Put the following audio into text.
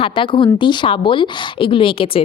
হাতা, খুন্তি, শাবল এগুলো এঁকেছে।